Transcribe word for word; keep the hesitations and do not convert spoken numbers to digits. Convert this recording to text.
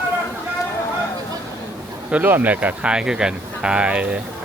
ก็ร่วมเลยกับคายคือกันคาย